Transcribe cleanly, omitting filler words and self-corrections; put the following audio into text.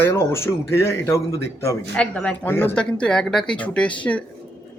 যেন অবশ্যই উঠে যায়, এটাও কিন্তু দেখতে হবে কিন্তু। একদম একদম। অর্ণবদা কিন্তু এক ডাকেই ছুটে এসছে।